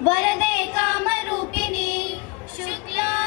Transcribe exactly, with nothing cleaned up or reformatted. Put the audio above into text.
वरदे कामरूपिणी शुक्ला.